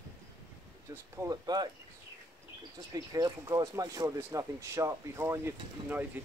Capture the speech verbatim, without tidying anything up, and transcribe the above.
Just pull it back. Just be careful, guys. Make sure there's nothing sharp behind you. You know, if you